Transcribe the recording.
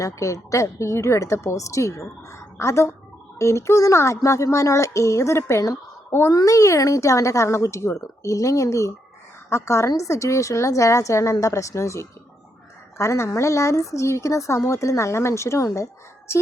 ഒക്കെ ഇട്ട് വീഡിയോ എടുത്ത് പോസ്റ്റ് ചെയ്യും. അതോ എനിക്ക് തോന്നുന്നു ആത്മാഭിമാനമുള്ള ഏതൊരു പെണ്ണും ഒന്ന് എണീറ്റ് അവന്റെ കർണക്കുറ്റിക്ക് കൊടുക്കും. ഇല്ലെങ്കിൽ എന്ത് ചെയ്യും? ആ കറണ്ട് സിറ്റുവേഷനിൽ ചേട്ടാ ചേട്ടൻ എന്താ പ്രശ്നമെന്ന് ചോദിക്കും. കാരണം നമ്മളെല്ലാവരും ജീവിക്കുന്ന സമൂഹത്തിൽ നല്ല മനുഷ്യരുമുണ്ട്.